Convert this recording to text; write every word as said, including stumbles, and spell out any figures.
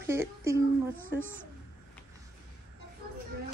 Pit thing, what's this?